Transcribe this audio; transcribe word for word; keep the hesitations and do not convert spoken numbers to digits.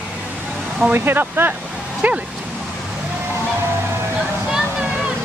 While we head up that chairlift.